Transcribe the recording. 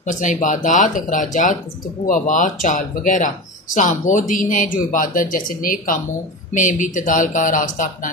मसलन इबादत, अखराजात, गुफ्तगू, आवाज़, चाल वगैरह। इस्लाम वो दीन है जो इबादत जैसे नेक कामों में भी इत्तिदाल का रास्ता अपनाने।